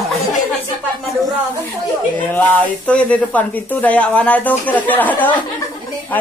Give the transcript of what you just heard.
Jadi sifat Madura kan. Gila, itu yang di depan pintu Dayak mana itu kira-kira tuh?